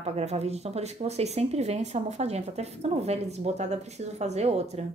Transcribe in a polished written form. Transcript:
Pra gravar vídeo, então por isso que vocês sempre veem essa almofadinha. Tá até ficando velha, desbotada, preciso fazer outra.